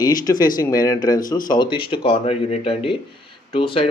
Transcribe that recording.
East facing main entrance, south east corner unit అండి. Two side.